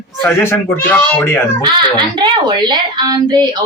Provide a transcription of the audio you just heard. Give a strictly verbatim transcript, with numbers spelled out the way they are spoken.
Suggestion ಕೊಡ್ತೀರಾ ಕೊಡಿ, ಅದು ಬಿಟ್ಟು. ಅಂದ್ರೆ ಒಳ್ಳೆ ಅಂದ್ರೆ.